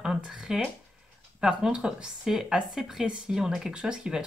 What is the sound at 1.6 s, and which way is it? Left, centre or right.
Speech, centre.